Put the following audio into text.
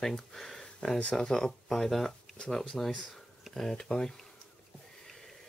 Thing. So I thought I'd buy that, so that was nice to buy.